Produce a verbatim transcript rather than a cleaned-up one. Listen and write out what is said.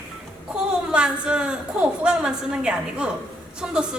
코만 쓰, 코 후각만 쓰는 게 아니고 손도 쓰고.